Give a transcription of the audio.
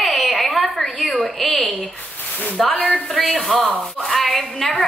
Hey, I have for you a Dollar Tree haul. I've never